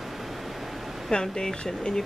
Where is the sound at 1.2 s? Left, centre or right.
Centre.